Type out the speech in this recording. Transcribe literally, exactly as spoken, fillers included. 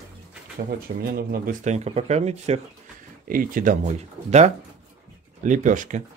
Короче, мне нужно быстренько покормить всех и идти домой. Да? Лепешки.